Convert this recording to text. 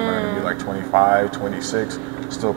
Am I going to be like 25, 26, still